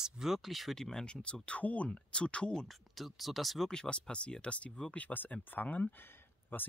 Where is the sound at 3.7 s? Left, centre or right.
Centre.